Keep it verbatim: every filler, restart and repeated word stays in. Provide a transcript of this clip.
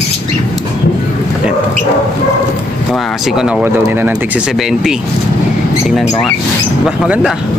Yan. Mga kasiko, nakuha daw nila ng tig seventy. Tingnan ko nga. Bah, maganda.